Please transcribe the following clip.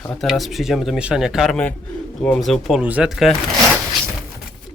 A teraz przejdziemy do mieszania karmy. Tu mam z Eupolu Zetkę.